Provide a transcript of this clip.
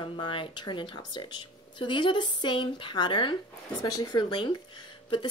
My turned in topstitch. So these are the same pattern, especially for length, but the